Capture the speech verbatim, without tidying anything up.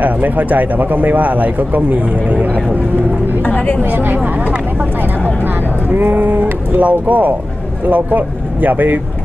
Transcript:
ไม่เข้าใจแต่ว่าก็ไม่ว่าอะไรก็ก็มีอะไรเงี้ยครับผม อันนั้นเรื่อง ยังไงคะถ้าเขาไม่เข้าใจนะตรงนั้น อืมเราก็เราก็อย่าไป